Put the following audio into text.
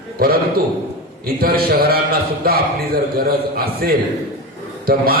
परंतु इतर शहरांना सुद्धा आपली जर गरज असेल तर.